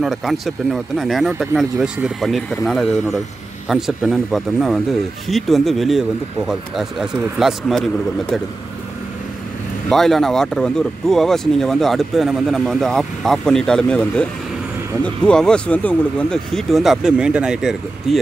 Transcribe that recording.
என்னோட கான்செப்ட் என்ன பார்த்தோன்னா, nano technology wise இது பண்ணியிருக்கிறனால இதனோட கான்செப்ட் என்னென்னு பார்த்தோம்னா வந்து ஹீட் வந்து வெளியே வந்து போகாது. அஸ் ஃப்ளாஸ்க் மாதிரி உங்களுக்கு ஒரு மெத்தடு. பாயிலான வாட்டர் வந்து ஒரு 2 ஹவர்ஸ் நீங்கள் வந்து அடுப்பை வந்து நம்ம வந்து ஆஃப் பண்ணிட்டாலுமே வந்து 2 ஹவர்ஸ் வந்து உங்களுக்கு வந்து ஹீட் வந்து அப்படியே மெயின்டைன் ஆகிட்டே இருக்குது. தீ.